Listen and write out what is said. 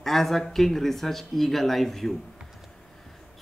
As a King Research Eagle Eye View.